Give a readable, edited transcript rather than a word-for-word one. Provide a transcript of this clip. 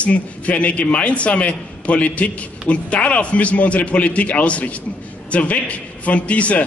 Für eine gemeinsame Politik und darauf müssen wir unsere Politik ausrichten. So weg von dieser.